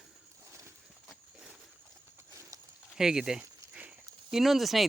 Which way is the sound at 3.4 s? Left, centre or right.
Right.